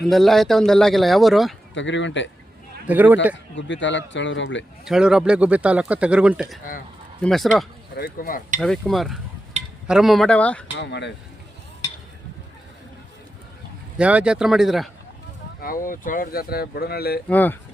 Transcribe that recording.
ಒಂದೆಲ್ಲ ಆಯ್ತಾ, ಒಂದೆಲ್ಲ ಆಗಿಲ್ಲ. ಯಾವೂರು? ತಗರಿಗುಂಟೆ. ತಗರುಗುಂಟೆ. ಗುಬ್ಬಿ ತಾಲೂಕು, ಚೇಳೂರು ಹೋಬಳಿ. ಚೇಳೂರು ಹೋಬಳಿ, ಗುಬ್ಬಿ ತಾಲೂಕು, ತಗರುಗುಂಟೆ. ನಿಮ್ಮ ಹೆಸರು? ರವಿಕುಮಾರ್. ರವಿಕುಮಾರ್. ಆರಾಮ ಮಾಡವ? ಹಾಂ, ಮಾಡೇವಿ. ಯಾವ ಜಾತ್ರೆ ಮಾಡಿದ್ರ? ನಾವು ಚೋಳೂರು ಜಾತ್ರೆ, ಬಡನಹಳ್ಳಿ.